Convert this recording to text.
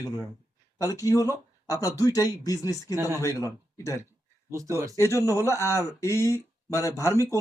গেল। তাহলে কি হলো, আপনার দুইটাই বিজনেস কিন্তু আপনার হয়ে গেল এটা আর কি। বুঝতে পারছি। এই জন্য হলো। আর এই মানে ভার্মি।